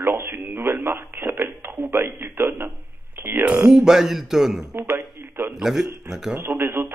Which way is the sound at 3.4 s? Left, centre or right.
Centre.